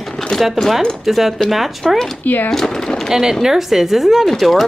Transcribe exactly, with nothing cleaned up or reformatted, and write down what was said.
Is that the one? Is that the match for it? Yeah. And it nurses. Isn't that adorable?